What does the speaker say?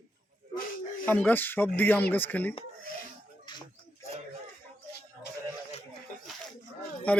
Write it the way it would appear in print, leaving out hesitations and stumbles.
আম গাছ, সব দিকে আম গাছ খালি। আর।